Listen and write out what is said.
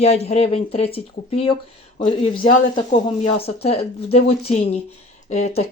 5 гривень 30 копійок. І взяли такого м'яса. Це в дивоціні.